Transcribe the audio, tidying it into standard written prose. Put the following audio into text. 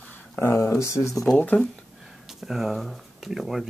This is the bulletin. Give you a wide